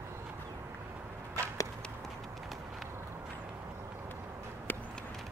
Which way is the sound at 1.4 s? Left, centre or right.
Right.